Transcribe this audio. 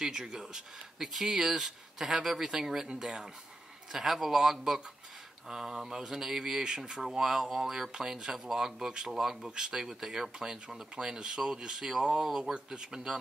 Goes. The key is to have everything written down, to have a logbook. I was in aviation for a while. All airplanes have logbooks. The logbooks stay with the airplanes when the plane is sold. You see all the work that's been done.